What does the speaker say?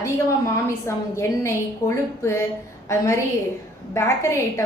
அதிகமாக மாமிசம், எண்ணெய், கொழுப்பு, அது மாதிரி பேக்கரி ஐட்டம்.